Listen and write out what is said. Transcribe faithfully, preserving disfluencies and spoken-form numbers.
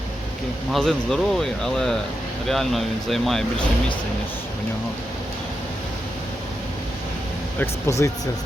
Такий магазин здоровий, але реально він займає більше місця, ніж у нього експозиція.